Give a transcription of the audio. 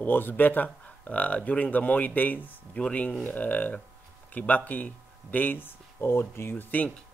Was better during the Moi days, during Kibaki days, or do you think